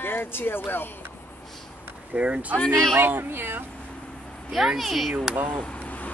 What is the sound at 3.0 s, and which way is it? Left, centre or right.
Speech, right.